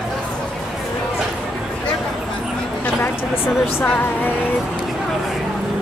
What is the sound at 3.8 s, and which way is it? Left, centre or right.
Speech, left.